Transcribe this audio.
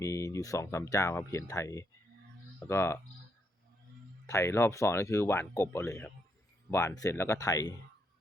มีอยู่สองสามเจ้าครับเห็นไถ แล้วก็ ไถรอบสองก็คือหว่านกบเอาเลยครับ หว่านเสร็จแล้วก็ไถ